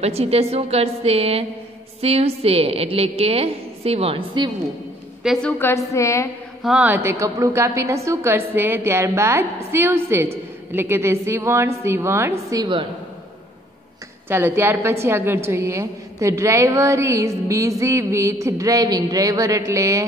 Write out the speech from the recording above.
પછી તે શું કરશે? સીવશે, એટલે કે સીવણ, સીવવું. તે શું કરશે? હા, તે કપડું કાપીને શું કરશે? ત્યારબાદ સીવશે જ, એટલે કે તે સીવણ, સીવણ, સીવણ. ચાલો, ત્યાર પછી આગળ જોઈએ. The driver is busy with driving. Driver એટલે